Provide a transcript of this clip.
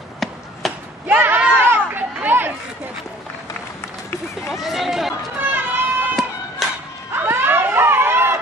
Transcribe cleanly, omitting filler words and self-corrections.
Yeah!